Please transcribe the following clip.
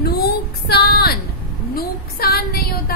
नुकसान, नुकसान नहीं होता।